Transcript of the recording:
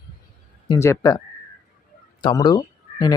నేను చెప్పా, తమ్ముడు నేను.